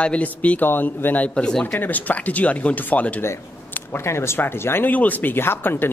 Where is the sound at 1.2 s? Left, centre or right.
Centre.